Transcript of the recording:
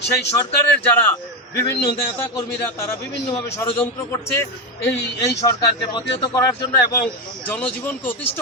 সেই সরকারের যারা বিভিন্ন নেতা কর্মীরা তারা বিভিন্নভাবে ষড়যন্ত্র করছে এই সরকারকে প্রতিহত করার জন্য এবং জনজীবনকে অতিষ্ঠ।